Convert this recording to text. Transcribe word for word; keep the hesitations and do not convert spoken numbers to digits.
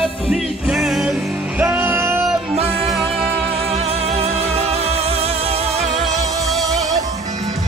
Piquem de mar.